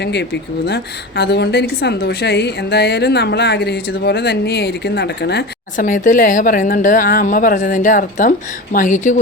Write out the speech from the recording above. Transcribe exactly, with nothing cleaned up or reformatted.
കേൾപ്പിക്കൂന്ന്. അതുകൊണ്ട് എനിക്ക് സന്തോഷമായി. എന്തായാലും നമ്മൾ ആഗ്രഹിച്ചതുപോലെ തന്നെയായിരിക്കും നടക്കണേ. ആ സമയത്ത് ലേഖ പറയുന്നുണ്ട്, ആ അമ്മ പറഞ്ഞതിന്റെ അർത്ഥം മഹിക്ക്.